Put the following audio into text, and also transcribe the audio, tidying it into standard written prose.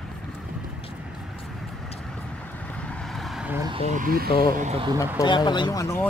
Ayan po dito, gabi na po ngayon. Kaya pala yung ano,